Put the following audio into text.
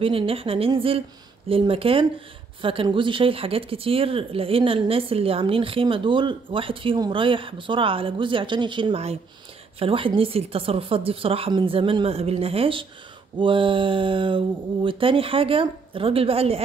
بين ان إحنا ننزل للمكان، فكان جوزي شايل حاجات كتير، لقينا الناس اللي عاملين خيمة دول واحد فيهم رايح بسرعة على جوزي عشان يشيل معاه، فالواحد نسي التصرفات دي بصراحة من زمان ما قابلناهاش. وتاني حاجة الراجل بقى اللي.